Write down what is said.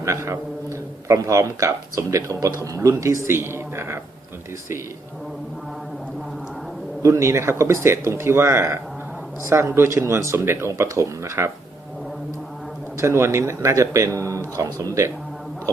นะครับ พร้อมๆกับสมเด็จองค์ปฐมรุ่นที่ 4 นะครับ รุ่นที่ 4 รุ่นนี้นะครับก็พิเศษตรงที่ว่า สร้างด้วยชนวนสมเด็จองค์ปฐมนะครับ ชนวนนี้น่าจะเป็นของสมเด็จ